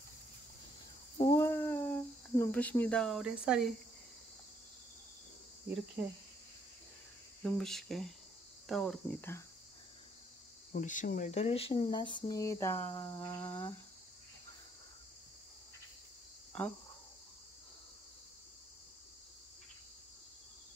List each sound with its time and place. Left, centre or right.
1.1 s cricket: centre
7.4 s speech: centre
10.7 s speech: left; by 13.7 s centre